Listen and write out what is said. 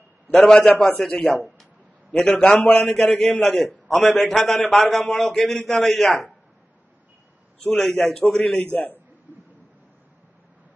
દરવાજા પાસે જઈ આવો. નહીતર ગામવાળાને ક્યારેક એમ લાગે અમે બેઠા હતા ને બાર ગામવાળો કેવી રીતના લઈ જાય? શું લઈ જાય? છોકરી લઈ જાય.